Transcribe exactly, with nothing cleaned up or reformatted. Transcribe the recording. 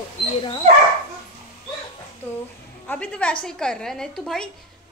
ये रहा। तो अभी तो वैसे ही कर रहा है, नहीं तो भाई।